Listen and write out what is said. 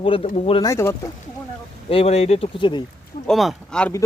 উপরে নাই তো গর্ত? এইবারে এইটা একটু খুঁজে দিই। ও মা, আর।